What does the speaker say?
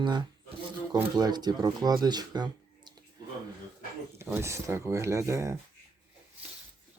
В комплекті прокладочка. Ось так виглядає.